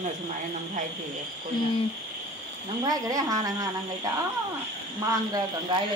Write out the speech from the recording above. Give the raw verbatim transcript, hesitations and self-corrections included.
ꯁꯨꯃꯥꯏꯅ ꯅꯝꯈꯥꯏꯈꯤꯌꯦ ꯑꯩꯈꯣꯏꯅ ꯅꯝꯈꯥꯏꯈꯔꯦ ꯍꯥꯟꯅ ꯍꯥꯟꯅ ꯉꯩꯇ ꯃꯥꯡꯗ ꯒꯪꯒꯥꯏ।